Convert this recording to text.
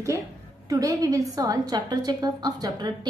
Okay. Today we will solve chapter checkup of chapter